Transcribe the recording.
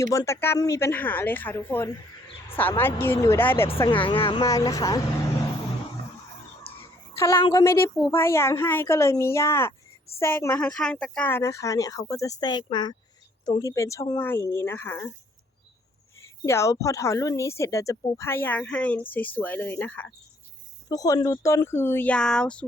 อยู่บนตะกร้าไม่มีปัญหาเลยค่ะทุกคน สามารถยืนอยู่ได้แบบสง่างามมากนะคะ ข้างล่างก็ไม่ได้ปูผ้ายางให้ก็เลยมีหญ้าแทรกมาข้างๆตะกร้านะคะ เนี่ยเขาก็จะแทรกมาตรงที่เป็นช่องว่างอย่างนี้นะคะ เดี๋ยวพอถอนรุ่นนี้เสร็จเดี๋ยวจะปูผ้ายางให้สวยๆเลยนะคะ ทุกคนดูต้นคือยาว